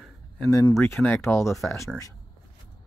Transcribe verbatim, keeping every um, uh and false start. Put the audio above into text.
and then reconnect all the fasteners.